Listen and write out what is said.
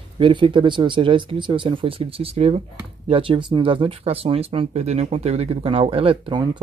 Verifique também se você já é inscrito, se você não for inscrito, se inscreva e ative o sininho das notificações para não perder nenhum conteúdo aqui do canal Eletrônica.